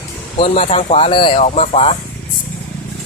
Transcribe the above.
วนมาทางขวาเลยออกมาขวา